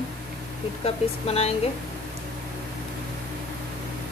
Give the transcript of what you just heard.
Meet का piece बनाएंगे।